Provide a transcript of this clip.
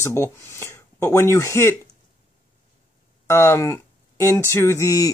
But when you hit into the